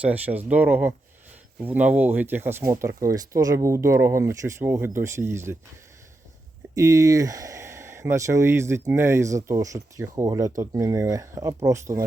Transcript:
Все зараз дорого. На Волги техосмотр колись теж був дорого, але щось Волги досі їздять. І почали їздити не із-за того, що техогляд відмінили, а просто.